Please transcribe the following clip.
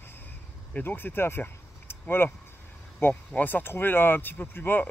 Et donc c'était à faire. Voilà. Bon, on va se retrouver là un petit peu plus bas.